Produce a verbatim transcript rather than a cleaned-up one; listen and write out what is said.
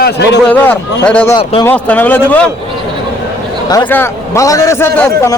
নব্বই হাজার, ষাট হাজার। তুমি বস্তা না বলে দিব। বালা করে।